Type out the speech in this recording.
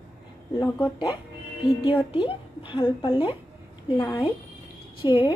লগতে ভিডিঅ'টি ভাল পালে লাইক, শ্বেয়াৰ।